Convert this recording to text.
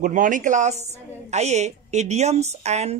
Good morning class. आइए idioms and